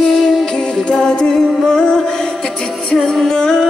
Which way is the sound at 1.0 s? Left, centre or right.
Centre.